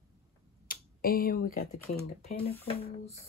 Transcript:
And we got the King of Pentacles.